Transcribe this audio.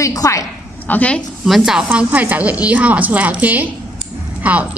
最快，OK，我们找方块，找个一号码出来，OK，好。